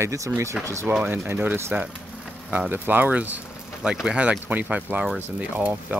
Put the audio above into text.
I did some research as well, and I noticed that the flowers, like we had like 25 flowers and they all fell.